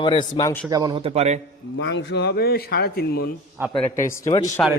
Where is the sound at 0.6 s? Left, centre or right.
Centre.